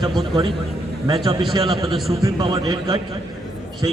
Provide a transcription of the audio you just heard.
বোধ করে। Match official আপনাদের সুপ্রিম পাওয়ার রেড কার্ড সেই।